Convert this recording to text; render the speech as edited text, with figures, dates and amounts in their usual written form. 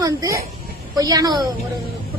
வந்து பொய்யான ஒரு.